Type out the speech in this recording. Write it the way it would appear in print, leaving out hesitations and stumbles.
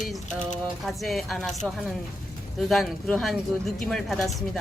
가지 않아서 하는 듯한 그러한 그 느낌을 받았습니다.